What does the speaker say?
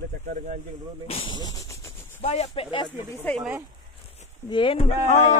Cakar dengan anjing dulu nih. Banyak PS ni bisa meh. Jin. Oh.